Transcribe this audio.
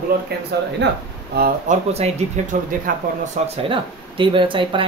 Blood cancer हैन, अर्को चाहिँ डिफेक्टहरू देखा पर्न सक्छ हैन। त्यही भएर चाहिँ प्रायः।